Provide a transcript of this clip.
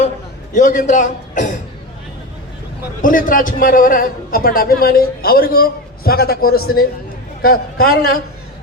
ಯೋಗೀಂದ್ರ ಪುನೀತ್ ರಾಜ್ಕುಮಾರ್ ಅವರ ಅಪ್ಪಟ ಅಭಿಮಾನಿ, ಅವರಿಗೂ ಸ್ವಾಗತ ಕೋರಿಸ್ತೀನಿ. ಕಾರಣ.